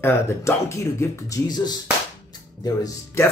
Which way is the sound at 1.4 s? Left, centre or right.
Left.